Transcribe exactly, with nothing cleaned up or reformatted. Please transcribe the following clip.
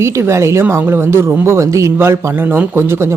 வீட்டு வேலையிலும் அவங்கள வந்து ரொம்ப வந்து இன்வால்வ் பண்ணணும். கொஞ்சம் கொஞ்சம்.